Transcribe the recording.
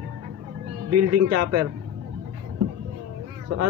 Building chopper. So,